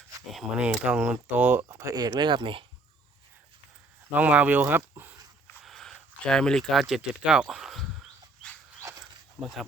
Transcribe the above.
นี่มื้อนี้ต้องโตพระเอกเลยครับนี่ น้องมาวิวครับ ชายอเมริกา779บังครับ